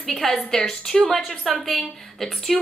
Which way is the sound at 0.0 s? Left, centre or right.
Centre.